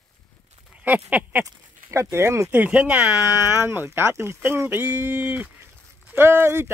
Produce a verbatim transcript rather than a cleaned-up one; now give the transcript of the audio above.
Cái tiền mình từ thế nào mà cả tôi sinh đi. Ê.